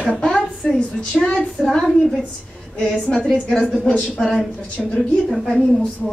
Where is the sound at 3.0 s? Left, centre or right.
Centre.